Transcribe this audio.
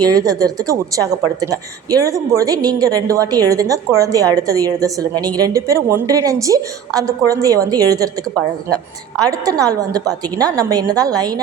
எழுதுறதுக்கு உற்சாகப்படுத்துங்க. எழுதும் பொழுதே நீங்கள் 2 வாட்டி எழுதுங்க, குழந்தைய அடுத்தது எழுத சொல்லுங்கள். நீங்கள் 2 பேரும் ஒன்றிணைஞ்சு அந்த குழந்தைய வந்து எழுதுறதுக்கு பழகுங்க. அடுத்த நாள் வந்து பார்த்திங்கன்னா நம்ம என்ன தான் லைனாக.